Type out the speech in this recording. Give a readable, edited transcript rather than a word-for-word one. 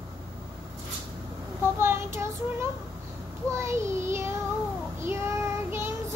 Papa, I just wanna play your games.